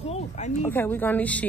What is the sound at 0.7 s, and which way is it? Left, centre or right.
Speech, centre.